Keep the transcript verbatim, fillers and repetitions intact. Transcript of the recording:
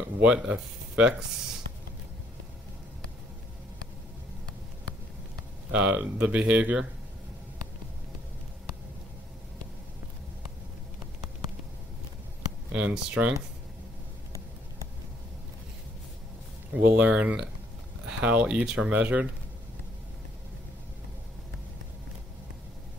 What affects uh, the behavior. And strength. We'll learn how each are measured.